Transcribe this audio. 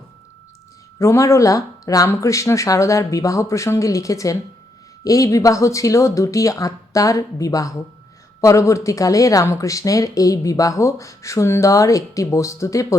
রোমারোলা রামকৃষ্ণ সারদার বিবাহ প্রসঙ্গে লিখেছেন, এই বিবাহ ছিল দুটি আত্মার বিবাহ। পরবর্তীকালে রামকৃষ্ণের এই বিবাহ সুন্দর একটি বস্তুতে।